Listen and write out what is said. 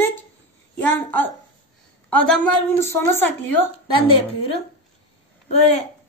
Yani adamlar bunu sona saklıyor. Ben de yapıyorum. Böyle.